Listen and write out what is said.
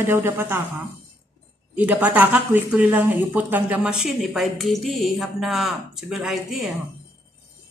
Daw dapat ka. Dapat ka quickly lang, you put lang the machine, 5 KD, have na civil ID.